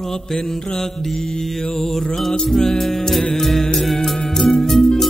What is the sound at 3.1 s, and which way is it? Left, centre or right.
Music, centre.